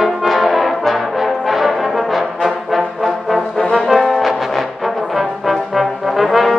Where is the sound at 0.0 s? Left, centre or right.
Centre.